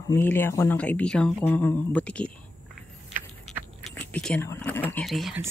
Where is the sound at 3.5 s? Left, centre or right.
Centre.